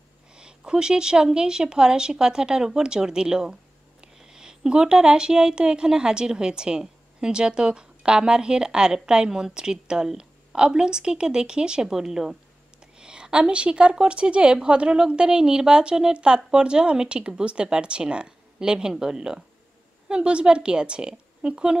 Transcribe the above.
খুশির সঙ্গেই সে ফরাসি কথাটার উপর জোর দিল। গোটা রাশিয়াই তো এখানে হাজির হয়েছে, যত কামারহের আর প্রায় মন্ত্রীর দল। অবলন্সকিকে দেখিয়ে সে বলল, আমি স্বীকার করছি যে ভদ্রলোকদের এই নির্বাচনের তাৎপর্য আমি ঠিক বুঝতে পারছি না। লেভিন বলল, বুঝবার কি আছে, কোনো